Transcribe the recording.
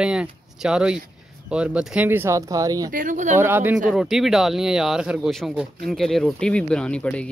रहे हैं चारों ही, और बतखें भी साथ खा रही हैं। और अब इनको रोटी भी डालनी है यार, खरगोशों को, इनके लिए रोटी भी बनानी पड़ेगी।